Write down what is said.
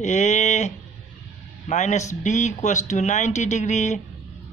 A minus B equals to 90 degree.